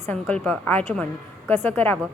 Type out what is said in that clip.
संकल्प आचमन कसं करावं?